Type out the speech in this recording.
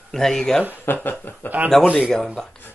There you go. No wonder you're going back.